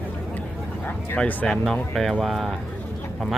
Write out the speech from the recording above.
ไปแสนน้องแพรวา ประมาณ